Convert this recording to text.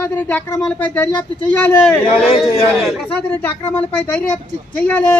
రెడ్డి అక్రమాలపై దర్యాప్తు చేయాలి. ప్రసాద్ రెడ్డి అక్రమాలపై దర్యాప్తు చేయాలి.